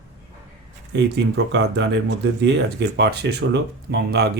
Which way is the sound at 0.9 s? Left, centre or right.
Right.